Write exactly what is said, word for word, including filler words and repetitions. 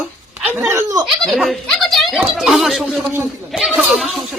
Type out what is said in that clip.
আমি মেরে ফেলবো। আমার সংসার অশান্তি লাগে, আমার সংসার।